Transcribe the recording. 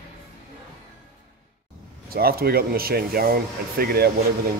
So after we got the machine going and figured out what everything